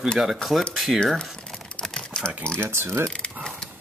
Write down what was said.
We got a clip here, if I can get to it.